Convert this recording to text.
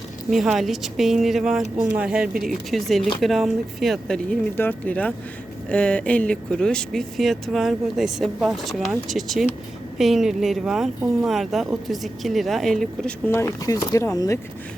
Mihaliç peyniri var. Bunlar her biri 250 gramlık, fiyatları 24 lira 50 kuruş bir fiyatı var. Burada ise bahçıvan çeçil peynirleri var. Bunlar da 32 lira 50 kuruş. Bunlar 200 gramlık.